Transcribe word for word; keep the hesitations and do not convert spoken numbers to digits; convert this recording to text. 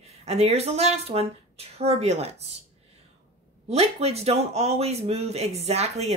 And here's the last one, turbulence. Liquids don't always move exactly